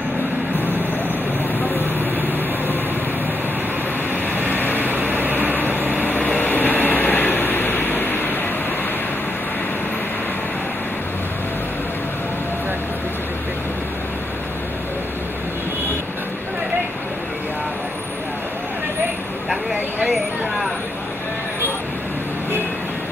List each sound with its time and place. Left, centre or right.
4.5 s vehicle: left
4.7 s vehicle: right
6.0 s train: left
20.1 s a sound: centre